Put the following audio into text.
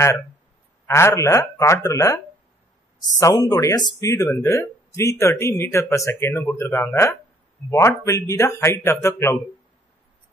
ஏர்ல காற்றுல சவுண்டோடைய ஸ்பீடு வந்து 330 metre per second கொடுத்துருக்காங்க. What will be the height of the cloud?